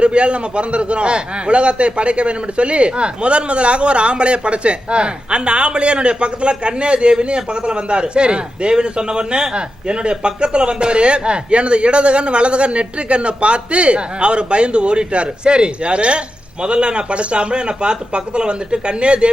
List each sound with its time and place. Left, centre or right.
0.0 s a man's voice: right